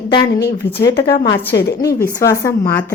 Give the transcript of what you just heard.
దానిని విజేతగా మార్చేది నీ విశ్వాసం మాత్రమే.